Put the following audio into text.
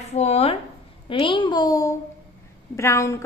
For rainbow. Brown.